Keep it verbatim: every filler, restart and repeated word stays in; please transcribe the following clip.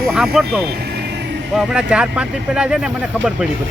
હું સાંભળતો હું, પણ હમણાં ચાર પાંચ દી પહેલાં છે ને મને ખબર પડી.